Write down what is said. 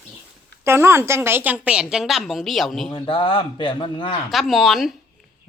เจ้านอนจังไดจังแป้นจังดำบ่องเดียวนี่ บ่แม่นดำแป้นมันงาม กับหมอน